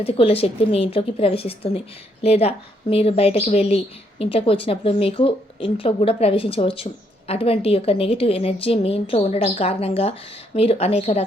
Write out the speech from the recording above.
ప్రతికూల శక్తి మీ ఇంట్లోకి ప్రవేశిస్తుంది. లేదా మీరు బయటకు వెళ్ళి ఇంట్లోకి వచ్చినప్పుడు మీకు ఇంట్లో కూడా ప్రవేశించవచ్చు. అటువంటి యొక్క నెగిటివ్ ఎనర్జీ మీ ఇంట్లో ఉండడం కారణంగా మీరు అనేక.